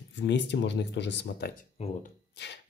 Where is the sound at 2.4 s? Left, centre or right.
Left.